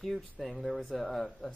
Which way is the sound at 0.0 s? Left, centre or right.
Centre.